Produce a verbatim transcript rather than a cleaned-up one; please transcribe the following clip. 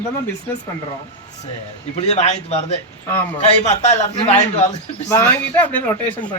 சொந்தமா பிசினஸ் பண்றோம். சரி, இப்படியே வாங்கிட்டு வருது. ஆமா. கை மத்தா எல்லாத்தையும் வாங்கிட்டு வருது. வாங்கிட்டு அப்படியே ரொட்டேஷன்.